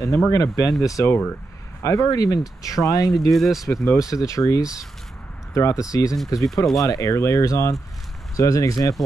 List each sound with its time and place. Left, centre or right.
0.3 s speech: left
3.2 s speech: centre
4.2 s speech: left
6.4 s speech: centre
6.8 s speech: left